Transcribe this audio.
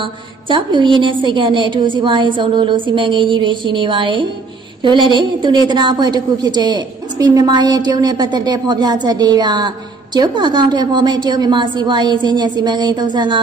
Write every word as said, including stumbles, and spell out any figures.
ကျောက်ဖြူရေနက်ဆိပ်ကမ်းနဲ့အထူးစီးပွားရေးဇုံတို့လိုစီမံကိန်းကြီးတွေရှိနေပါတယ်။လွတ်လပ်တဲ့သုတေသနအဖွဲ့တစ်ခုဖြစ်တဲ့ S P မြန်မာရဲ့တရုတ်နဲ့ပတ်သက်တဲ့ဖော်ပြချက်တွေကတရုတ်ကအကောင်အထည်ဖော်မဲ့တရုတ်မြန်မာစီးပွားရေးစင်္ကြံစီမံကိန်းသုံးဆယ့်ငါး။